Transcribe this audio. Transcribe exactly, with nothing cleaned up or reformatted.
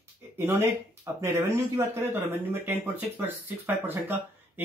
इन्होंने अपने रेवेन्यू की बात करें तो रेवेन्यू में ten point six six five percent का।